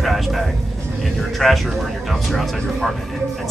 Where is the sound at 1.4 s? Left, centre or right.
Centre.